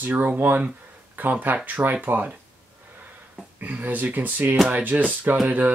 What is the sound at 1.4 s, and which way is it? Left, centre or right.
Speech, right.